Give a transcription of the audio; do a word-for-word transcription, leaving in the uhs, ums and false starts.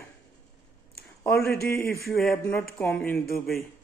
Already if you have not come in Dubai.